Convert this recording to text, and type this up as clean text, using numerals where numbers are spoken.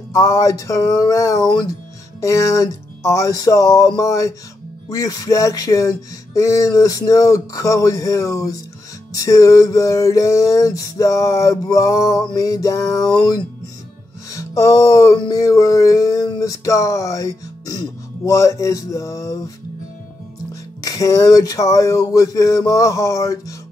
I turned around and I saw my reflection in the snow-covered hills. To the dance that brought me down. Oh, mirror in the sky, what is love? Can a child within my heart